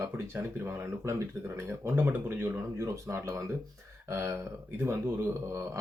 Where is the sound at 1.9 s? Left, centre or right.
Right.